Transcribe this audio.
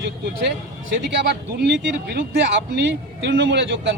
তুলছে, সেদিকে আবার দুর্নীতির বিরুদ্ধে আপনি তৃণমূলে যোগদান।